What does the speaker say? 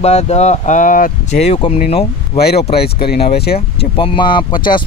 બાદ આ જેયુ કંપનીનો વાયરો પ્રાઇસ કરીને આવે છે, જે પંપમાં 50.